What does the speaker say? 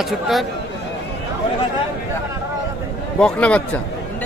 বাছুরটার বকনা বাচ্চা।